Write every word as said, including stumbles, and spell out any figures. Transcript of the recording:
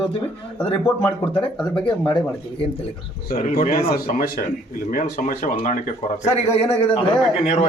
ಹೋಗ್ತೀವಿ. ಅದ್ರ ರಿಪೋರ್ಟ್ ಮಾಡಿಕೊಡ್ತಾರೆ. ಅದ್ರ ಬಗ್ಗೆ ಮಾಡೇ ಮಾಡ್ತೀವಿ. ಏನು ತಲೆ ಕೆಡಿಸ್ಕೊಳ್ಳಿ. ಸರ್, ಇಲ್ಲಿ ಮೇನ್ ಸಮಸ್ಯೆ ಇಲ್ಲಿ ಮೇನ್ ಸಮಸ್ಯೆ ಹೊಂದಾಣಿಕೆ ಕೊರತೆ. ಸರ್, ಈಗ ಏನಾಗಿದೆ ಅಂದ್ರೆ ಅದ್ರ ಬಗ್ಗೆ ನೇರವಾಗಿ.